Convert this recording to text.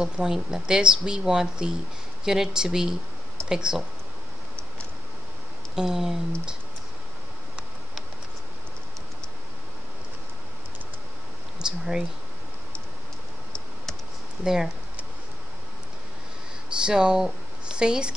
Point like this. We want the unit to be pixel. And sorry, there. So face.